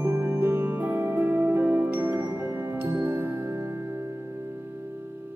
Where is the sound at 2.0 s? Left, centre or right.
Right.